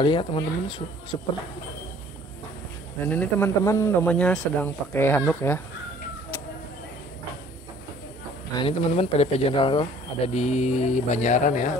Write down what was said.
Ya teman-teman, super. Dan ini teman-teman dombanya sedang pakai handuk ya. Nah ini teman-teman PDP Jenderal ada di Banjaran ya.